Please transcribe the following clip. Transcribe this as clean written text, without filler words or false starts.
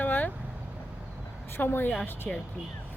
যাওয়ার সময় আসছে আর কি।